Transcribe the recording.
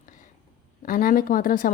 అనామిక మాత్రం.